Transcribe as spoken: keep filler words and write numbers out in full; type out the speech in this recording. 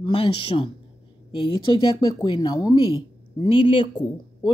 Mansion èyí tó jẹ́ pé Queen Naomi ní l'Ékòó.